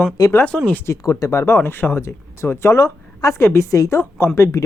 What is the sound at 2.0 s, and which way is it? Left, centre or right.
Speech, left.